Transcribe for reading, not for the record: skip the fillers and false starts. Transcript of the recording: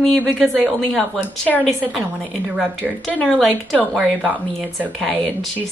Me because I only have one chair, and I said, I don't want to interrupt your dinner, like, don't worry about me, it's okay. And she